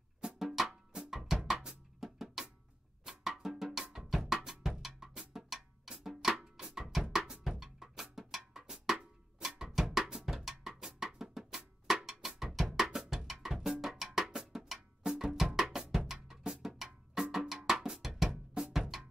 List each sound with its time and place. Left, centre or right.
0.4 s music: centre
0.9 s drum: centre
3.1 s music: centre
3.9 s drum: centre
5.3 s music: centre
9.6 s drum: centre
14.3 s drum: centre
14.7 s percussion: centre
15.7 s drum: centre
17.5 s cowbell: centre
17.8 s drum: centre
18.8 s drum: centre